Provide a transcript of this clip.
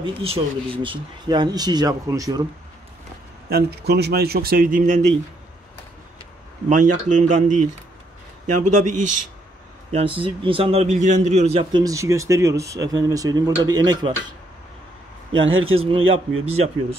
Bir iş oldu bizim için. Yani iş icabı konuşuyorum. Yani konuşmayı çok sevdiğimden değil. Manyaklığımdan değil. Yani bu da bir iş. Yani sizi insanları bilgilendiriyoruz. Yaptığımız işi gösteriyoruz. Efendime söyleyeyim. Burada bir emek var. Yani herkes bunu yapmıyor. Biz yapıyoruz.